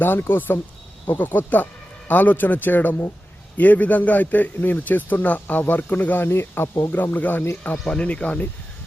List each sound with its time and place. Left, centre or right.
0.0 s speech: left
6.2 s speech: left
7.9 s speech: left